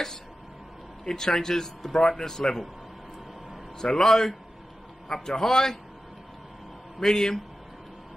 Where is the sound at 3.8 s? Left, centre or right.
Left.